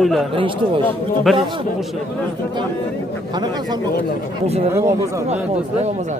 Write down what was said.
Birinchi tug'ish. Birinchi tug'ishi. Qanaqa? Hayvon bozori.